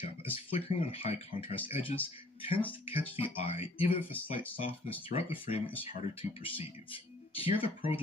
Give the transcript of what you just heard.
As flickering on high contrast edges tends to catch the eye, even if a slight softness throughout the frame is harder to perceive. Here the Pro.